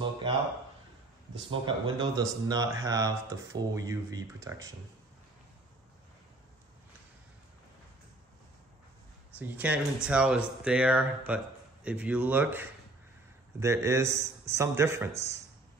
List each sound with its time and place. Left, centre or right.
1.5 s speech: centre
9.4 s speech: centre